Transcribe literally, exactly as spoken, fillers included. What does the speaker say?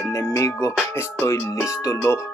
Enemigo, estoy listo, lo.